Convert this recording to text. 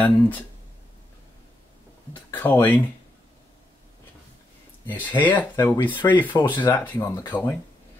And the coin is here. There will be three forces acting on the coin.